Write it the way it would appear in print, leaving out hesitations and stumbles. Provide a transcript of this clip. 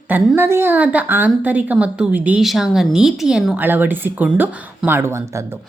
ತನ್ನದೇ ಆದ ಆಂತರಿಕ ಮತ್ತು ವಿದೇಶಾಂಗ ನೀತಿಯನ್ನು ಅಳವಡಿಸಿಕೊಂಡು ಮಾಡುವಂಥದ್ದು.